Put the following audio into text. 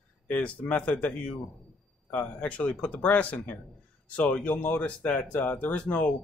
is the method that you actually put the brass in here. So you'll notice that there is no